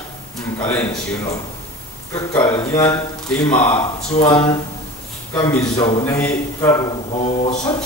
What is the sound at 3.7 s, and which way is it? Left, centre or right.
Speech, left.